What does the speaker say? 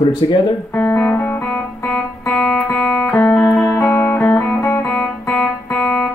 Put it together.